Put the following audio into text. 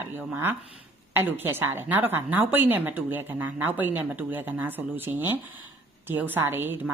ပြီးတော့မှအဲ့လိုဖြတ်ချတယ်နောက်တစ်ခါနောက်ပိတ်နဲ့မတူတဲ့ဂဏန်းနောက်ပိတ်နဲ့မတူတဲ့ဂဏန်းဆိုလို့ရှိရင်ဒီဥစ္စာတွေဒီမှာ။